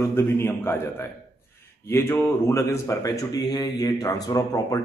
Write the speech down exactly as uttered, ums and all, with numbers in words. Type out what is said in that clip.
विरुद्ध भी नियम कहा जाता है। ये जो rule against perpetuity है, ये transfer of property.